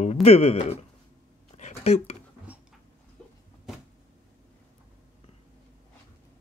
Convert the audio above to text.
Boo boo boo. Boop.